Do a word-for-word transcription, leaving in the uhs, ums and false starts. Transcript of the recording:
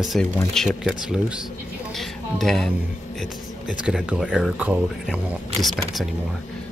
Let's say one chip gets loose, then it's it's gonna go error code and it won't dispense anymore.